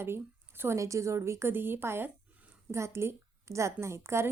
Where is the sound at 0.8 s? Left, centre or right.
Right.